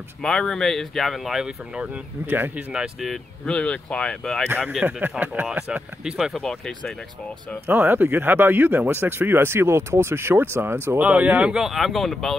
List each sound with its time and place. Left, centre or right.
0.2 s speech: centre
2.2 s speech: right
3.4 s speech: left
4.8 s speech: centre
5.2 s speech: right
6.1 s speech: centre
7.6 s speech: right
11.0 s speech: right
11.5 s speech: centre